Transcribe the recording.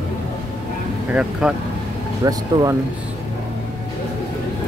Haircut, restaurants.